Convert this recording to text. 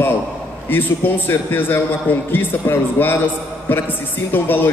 Isso com certeza é uma conquista para os guardas, para que se sintam valorizados.